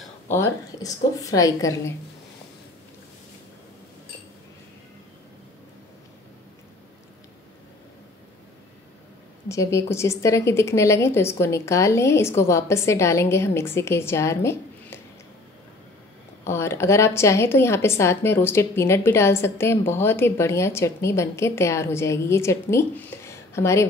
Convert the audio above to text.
और इसको फ्राई कर लें। जब ये कुछ इस तरह की दिखने लगे तो इसको निकाल लें। इसको वापस से डालेंगे हम मिक्सी के जार में। और अगर आप चाहें तो यहाँ पे साथ में रोस्टेड पीनट भी डाल सकते हैं। बहुत ही बढ़िया चटनी बनके तैयार हो जाएगी। ये चटनी हमारे